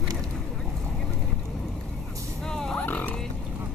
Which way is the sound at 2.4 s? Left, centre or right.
Centre.